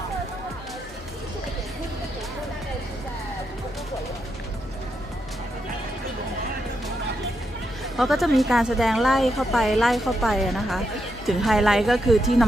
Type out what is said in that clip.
เขาก็จะมีการแสดงไล่เข้าไปไล่เข้าไปนะคะ ถึงไฮไลท์ก็คือที่น้ำ